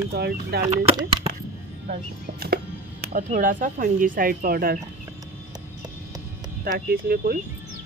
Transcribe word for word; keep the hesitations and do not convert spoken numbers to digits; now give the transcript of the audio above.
Salt डालने से बस, और थोड़ा सा फंगीसाइड पाउडर ताकि इसमें कोई।